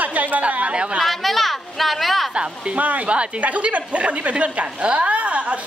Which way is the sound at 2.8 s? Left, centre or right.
Right.